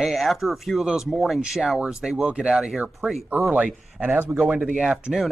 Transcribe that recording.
After a few of those morning showers, they will get out of here pretty early. And as we go into the afternoon,